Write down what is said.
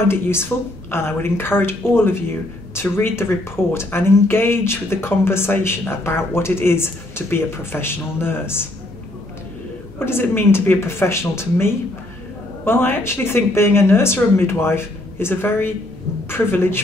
Find it useful, and I would encourage all of you to read the report and engage with the conversation about what it is to be a professional nurse. What does it mean to be a professional to me? Well, I actually think being a nurse or a midwife is a very privileged